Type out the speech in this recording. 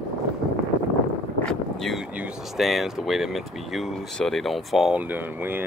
Use the stands the way they're meant to be used so they don't fall during wind.